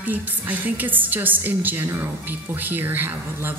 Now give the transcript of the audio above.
Peeps. I think it's just in general, people here have a love.